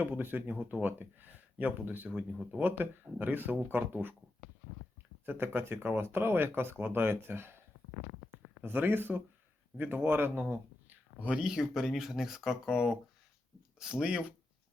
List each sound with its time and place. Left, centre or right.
0.0 s speech: right
2.1 s speech: right
2.6 s speech: right
5.2 s speech: right
8.6 s speech: right
10.4 s a sound: right
11.3 s speech: centre